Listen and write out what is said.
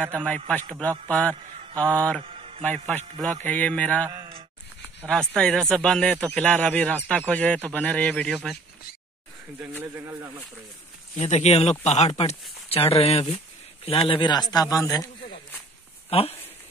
तो my first blog पर, और my first blog है ये मेरा। रास्ता इधर से बंद है तो फिलहाल अभी रास्ता खोज रहे, तो बने रहिए वीडियो पर। जंगले जंगल जाना पड़ेगा। ये देखिए हम लोग पहाड़ पर चढ़ रहे हैं अभी, फिलहाल अभी रास्ता बंद है। हाँ?